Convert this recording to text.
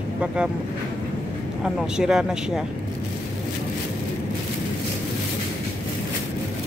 Baka ano, sira na siya.